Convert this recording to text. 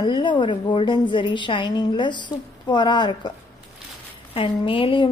நல்ல ஒரு கோல்டன் ஜரி ஷைனிங்கில் சூப்பராக இருக்குது. அண்ட் மேலேயும்.